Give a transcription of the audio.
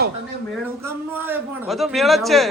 તને મેળ હું કામ નો આવે પણ? બધો મેળ જ છે.